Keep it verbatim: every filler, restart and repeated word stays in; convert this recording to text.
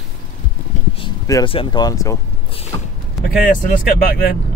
But yeah, let's get in the car and let's go. Okay, yeah, so let's get back then.